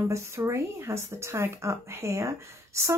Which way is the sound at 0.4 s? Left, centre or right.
Right.